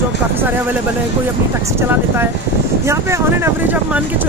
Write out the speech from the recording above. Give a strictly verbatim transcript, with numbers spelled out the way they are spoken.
Job काफ़ी सारे available है, कोई अपनी टैक्सी चला लेता है। यहाँ पे on an average आप मान के।